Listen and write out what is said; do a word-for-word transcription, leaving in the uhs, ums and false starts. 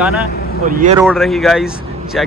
जाना है। और ये रोड रही गाइस, चेक।